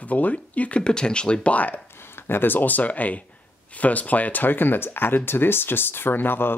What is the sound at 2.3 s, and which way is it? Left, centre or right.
Speech, left.